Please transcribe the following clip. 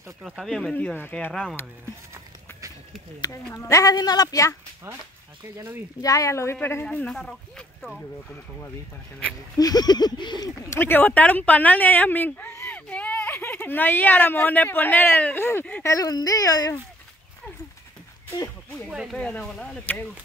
Pero está bien metido en aquella rama, mira. Aquí está bien. Ese sí no la pilla. ¿Ah? ¿Aquel ya lo vi? Ya lo vi, pero ese sí no. Está rojito. Yo veo como con una avispa que no la vi. Hay que botar un panal de Yasmín. No hay ahora donde poner el hundillo, Dios. Hijo, puya, no pega, la volada le pego.